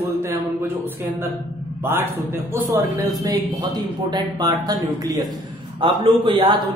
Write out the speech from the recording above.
बोलते हैं हम उनको, जो उसके अंदर पार्ट्स होते हैं, उस ऑर्गेनेल्स में एक बहुत ही इंपॉर्टेंट पार्ट था न्यूक्लियस। आप लोगों को याद।